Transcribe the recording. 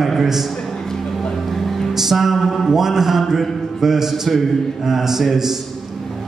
Chris. Psalm 100 verse 2 says,